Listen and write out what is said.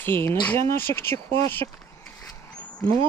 Бассейна для наших чихуашек. Ну,